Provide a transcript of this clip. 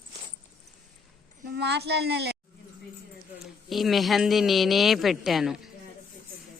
నువ్వు మాట్లాడినా. ఈ మెహందీ నేనే పెట్టాను.